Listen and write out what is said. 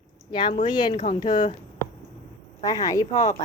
ยามื้อเย็นของเธอ ไปหาอีพ่อไป